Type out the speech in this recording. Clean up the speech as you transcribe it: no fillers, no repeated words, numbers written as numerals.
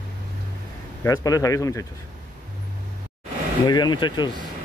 Ya después les aviso, muchachos. Muy bien, muchachos.